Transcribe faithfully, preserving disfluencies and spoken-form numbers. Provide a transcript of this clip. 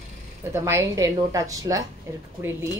With mild yellow டச்சில் இருக்கக்கூடிய leave.